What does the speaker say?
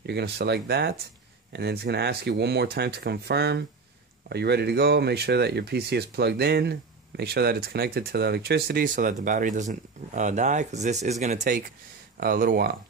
You're going to select that, and then it's going to ask you one more time to confirm. Are you ready to go? Make sure that your PC is plugged in. Make sure that it's connected to the electricity so that the battery doesn't die, because this is going to take a little while.